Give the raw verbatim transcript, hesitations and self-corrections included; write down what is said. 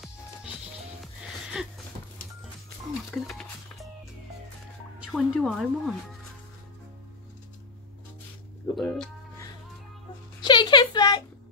Oh, I'm gonna... Which one do I want? She kissed me!